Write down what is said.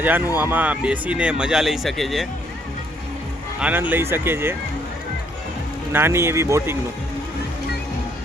મજાનું આમાં બેસીને મજા લઈ શકે છે, આનંદ લઈ શકે છે નાની એવી બોટિંગનું.